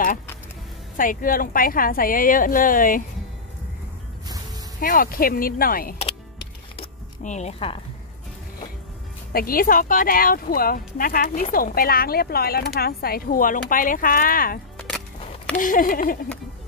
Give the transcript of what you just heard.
ใส่เกลือลงไปค่ะ ใส่เยอะๆเลย ให้ออกเค็มนิดหน่อย นี่เลยค่ะ ตะกี้ซอก็ได้เอาถั่วนะคะลิสงไปล้างเรียบร้อยแล้วนะคะ ใส่ถั่วลงไปเลยค่ะ